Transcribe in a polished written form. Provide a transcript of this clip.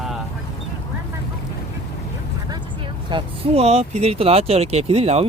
자, 숭어 비늘이 또 나왔죠. 이렇게 비늘이 나옵니다.